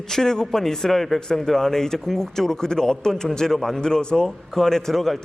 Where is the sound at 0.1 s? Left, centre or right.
Centre.